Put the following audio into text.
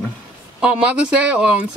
On Mother's Day or on